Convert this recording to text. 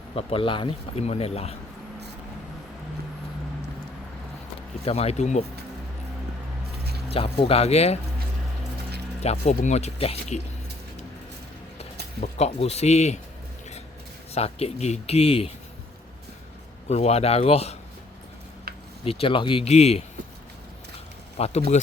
Berapo la ni? 4-5 la. Kito mari tumbuk. Capur gare, capur bungo cekeh sikik. Bekok gusi, sakik gigi, keluar daroh di celoh gigi. Pah tu.